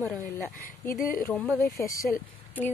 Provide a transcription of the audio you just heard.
மரம் இல்லை, இது ரொம்பவே ஸ்பெஷல்.